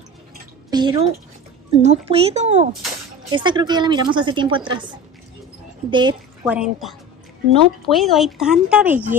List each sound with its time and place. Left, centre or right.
0.7 s speech: centre
5.9 s speech: centre
6.4 s speech: centre